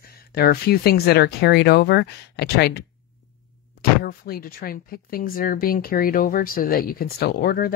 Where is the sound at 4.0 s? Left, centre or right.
Left.